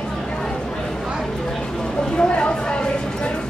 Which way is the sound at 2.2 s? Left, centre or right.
Centre.